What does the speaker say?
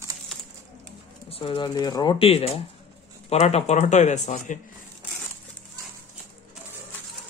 So ಇದರಲ್ಲಿ ರೋಟಿ ಇದೆ, ಪರೋಟ ಇದೆ, ಸಾರಿ.